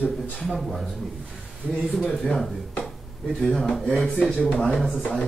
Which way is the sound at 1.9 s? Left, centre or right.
Centre.